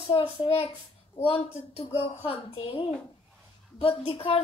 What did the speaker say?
Rex wanted to go hunting, but the